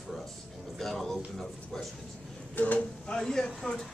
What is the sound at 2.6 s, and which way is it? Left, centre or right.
Speech, left.